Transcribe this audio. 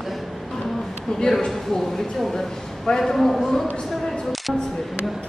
Первое, что в голову влетело, да. Поэтому, ну, представляете, вот 15 лет, у нее.